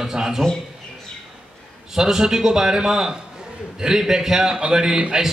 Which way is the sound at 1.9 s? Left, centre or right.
Centre.